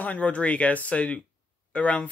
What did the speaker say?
Behind Rodriguez, so around